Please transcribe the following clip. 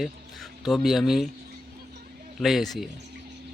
તો બી અમે લઈએ છીએ.